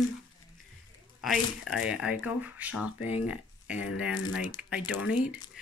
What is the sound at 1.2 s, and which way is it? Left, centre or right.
Speech, centre.